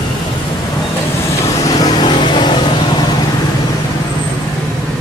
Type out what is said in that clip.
(no speech)